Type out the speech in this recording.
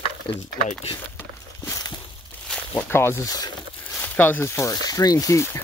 Is like what causes for extreme heat.